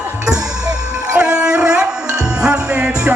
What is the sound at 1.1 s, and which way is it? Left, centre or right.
Music, centre.